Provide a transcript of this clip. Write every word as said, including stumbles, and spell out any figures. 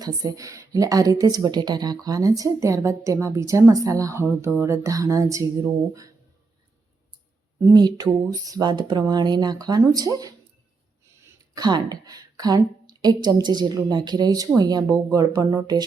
થશે, એટલે આ રીતે જ બટેટા રાખવાના છે. ત્યારબાદ તેમાં બીજા મસાલા હળદર, ધાણા જીરું, મીઠું સ્વાદ પ્રમાણે નાખવાનું છે. ખાંડ ખાંડ એક ચમચી જેટલું નાખી રહી છું. અહીંયા બહુ ગળપણનો ટેસ્ટ.